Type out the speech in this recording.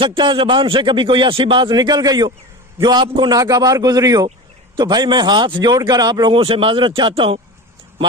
सकता है ज़बान से कभी कोई ऐसी बात निकल गई हो जो आपको नागवार गुजरी हो, तो भाई मैं हाथ जोड़कर आप लोगों से माजरत चाहता हूँ।